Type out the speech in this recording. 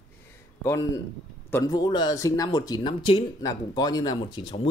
Còn Tuấn Vũ là sinh năm 1959, là cũng coi như là 1960.